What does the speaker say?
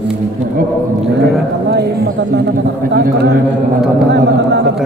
Николай Матаннанов.